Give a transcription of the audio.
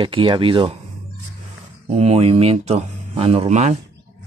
Aquí ha habido un movimiento anormal.